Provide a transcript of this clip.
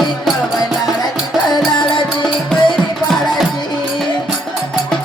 कळबाई लाडाची ग लाडाची, कैरी पाडाची.